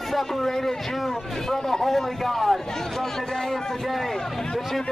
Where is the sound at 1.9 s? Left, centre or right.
Centre.